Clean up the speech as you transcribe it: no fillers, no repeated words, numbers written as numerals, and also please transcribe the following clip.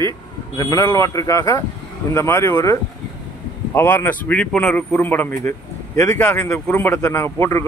இந்த மினரல் வாட்டருக்காக இந்த மாதிரி ஒரு அவேர்னஸ் விழிப்புணர்வு குறும்படம் இது. எதுக்காக இந்த குறும்படத்தை நாங்கள் போட்டிருக்கோம்?